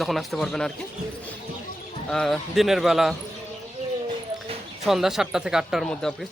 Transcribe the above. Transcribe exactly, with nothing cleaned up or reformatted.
তখন আসতে পারবেন আর কি। দিনের বেলা সন্ধ্যা সাতটা থেকে আটটার মধ্যে আপনি।